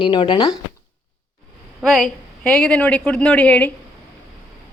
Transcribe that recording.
ನೋಡೋಣ. ವೈ, ಹೇಗಿದೆ ನೋಡಿ, ಕುಡ್ದು ನೋಡಿ ಹೇಳಿ.